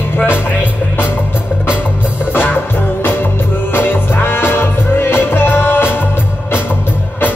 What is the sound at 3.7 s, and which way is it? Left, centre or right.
Music, left.